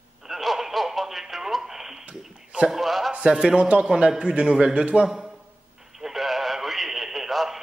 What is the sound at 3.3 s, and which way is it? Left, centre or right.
A man's voice, centre.